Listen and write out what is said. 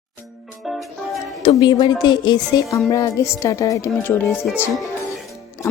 তো বিয়েবাড়িতে এসে আমরা আগে স্টার্টার আইটেমে চলে এসেছি।